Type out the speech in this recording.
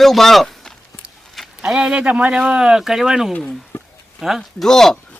ઉભા રહો. અરે, એટલે તમારે હવે કરવાનું હા. જો.